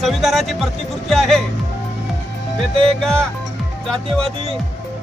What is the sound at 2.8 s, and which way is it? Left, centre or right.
Speech, centre.